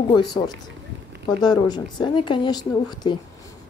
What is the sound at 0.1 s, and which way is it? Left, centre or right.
A woman's voice, centre.